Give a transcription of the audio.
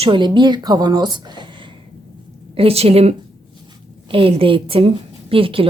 Şöyle bir kavanoz reçelim elde ettim. 1 kilo.